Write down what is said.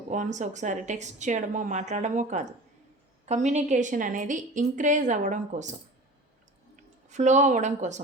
Once ఒకసారి text చేయడమో మాట్లాడమో కాదు. కమ్యూనికేషన్ అనేది ఇంక్రీజ్ అవ్వడం కోసం, ఫ్లో అవ్వడం కోసం.